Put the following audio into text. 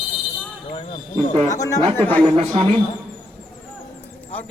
কিন্তু রাখতে পারলেন না শামীম।